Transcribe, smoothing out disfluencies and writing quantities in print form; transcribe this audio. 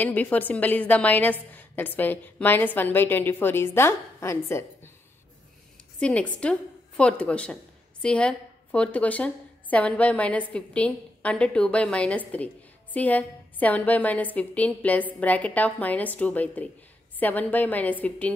Before symbol is the minus, that's why minus 1 by 24 is the answer. See next fourth question. See here fourth question, 7 by minus 15 and 2 by minus 3. See here 7 by minus 15 plus bracket of minus 2 by 3. 7 by minus 15.